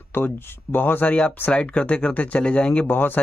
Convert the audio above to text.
तो बहुत सारी आप स्लाइड करते करते चले जाएंगे, बहुत सारी।